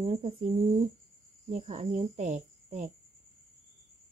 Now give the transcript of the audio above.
มันก็สิมี เนี่ยค่ะ อันนี้มันแตก